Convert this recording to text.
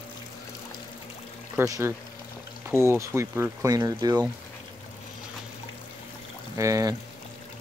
Pressure pool sweeper cleaner deal. And